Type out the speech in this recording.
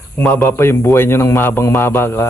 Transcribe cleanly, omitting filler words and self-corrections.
Humaba pa yung buhay nyo ng mahabang mahaba.